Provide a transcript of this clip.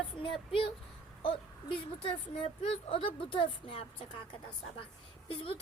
Tarafını yapıyoruz. Biz bu tarafını yapıyoruz. O da bu tarafını yapacak arkadaşlar. Bak. Biz bu